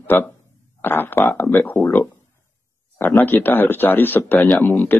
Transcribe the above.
Bab rafa ambek khuluk. Karena kita harus cari sebanyak mungkin.